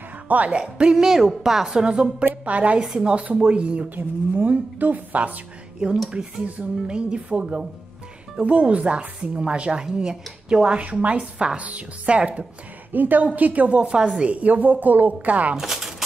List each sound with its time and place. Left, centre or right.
0.3 s speech: right
0.6 s speech: right
0.9 s a woman's voice: centre
1.9 s speech: right
2.4 s speech: right
2.8 s a woman's voice: centre
3.1 s speech: right
3.9 s speech: right
6.0 s speech: right
12.9 s speech: right
13.7 s speech: right
15.5 s speech: centre